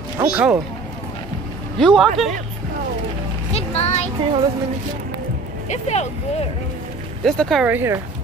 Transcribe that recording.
I'm cold. You walking? Goodbye. Can you hold this minute? It felt good. This the car right here.